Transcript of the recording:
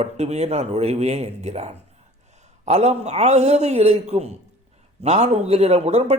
மட்டுமே நான் நுழைவேன் என்கிறான். அலம் ஆகது இலைக்கும், நான் உங்களிடம்.